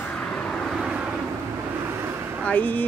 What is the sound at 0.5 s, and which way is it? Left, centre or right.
Vehicle, centre.